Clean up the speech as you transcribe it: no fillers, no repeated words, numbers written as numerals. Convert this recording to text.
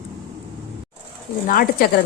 இது நாட்டு சக்கரை.